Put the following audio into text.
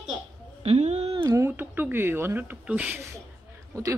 오, 똑똑이. 완전 똑똑이. 어떻게.